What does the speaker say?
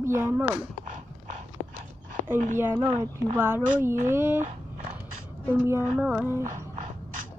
ပြန်တော့မယ်အိမ်ပြန်တော့မယ် viewer တို့ရေအိမ်ပြန်တော့မယ်။